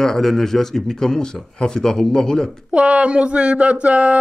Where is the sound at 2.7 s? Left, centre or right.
Right.